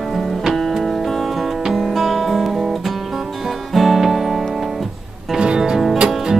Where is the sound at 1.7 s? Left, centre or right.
Centre.